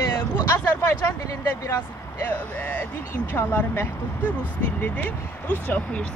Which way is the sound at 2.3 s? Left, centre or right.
Left.